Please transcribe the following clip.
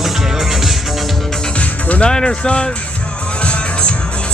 Okay. Go Niners, son!